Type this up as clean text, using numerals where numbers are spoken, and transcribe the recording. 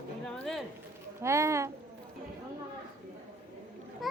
হ্যাঁ হ্যাঁ।